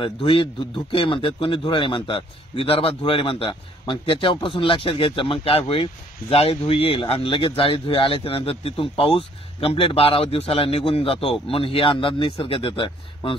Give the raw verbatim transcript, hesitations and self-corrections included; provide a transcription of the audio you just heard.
धुई धुके म्हणतात, कोणी धुराळे म्हणतात, विदर्भात धुराळे म्हणतात. मग त्याच्यापासून लक्षात घ्यायचं, मग काय होईल, जाळी धुई येईल आणि लगेच जाळी धुई आल्याच्या नंतर तिथून पाऊस कंप्लीट बारा दिवसाला निघून जातो. म्हणून हे अंदाज निसर्ग देतं. म्हणून.